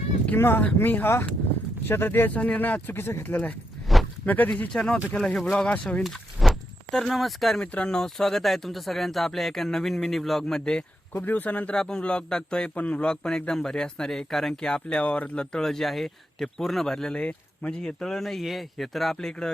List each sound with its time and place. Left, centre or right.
0.3 s speech: left
3.9 s a sound: centre
4.3 s a man's voice: left
6.4 s walk: centre
6.9 s speech: centre
7.6 s speech: centre
11.1 s speech: left
11.7 s a man's voice: centre